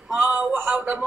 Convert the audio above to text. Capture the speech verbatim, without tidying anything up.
Haa, waxaa dhamo.